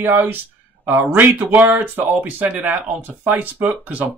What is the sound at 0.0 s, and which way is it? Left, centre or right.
Speech, right.